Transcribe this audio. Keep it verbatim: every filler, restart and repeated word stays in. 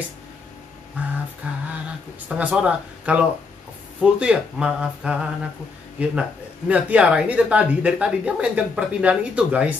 Maafkan aku, setengah suara. Kalau full tuh ya maafkan aku. Nah, nah Tiara ini dari tadi, dari tadi dia mainkan perpindahan itu guys.